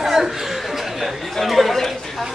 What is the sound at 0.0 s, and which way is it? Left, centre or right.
Chuckle, centre.